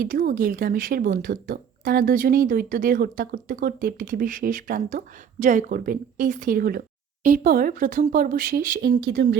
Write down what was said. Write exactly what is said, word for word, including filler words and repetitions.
ও গিলগামেশের বন্ধুত্ব। তারা দুজনেই দৈত্যদের হত্যা করতে করতে পৃথিবীর শেষ প্রান্ত জয় করবেন, এই স্থির হলো। এরপর প্রথম পর্ব শেষ। এনকিদু।